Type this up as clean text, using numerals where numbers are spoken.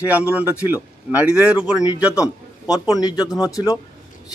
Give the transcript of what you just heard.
সেই আন্দোলনটা ছিল নারীদের উপরে নির্যাতন, পরপর নির্যাতন হচ্ছিল।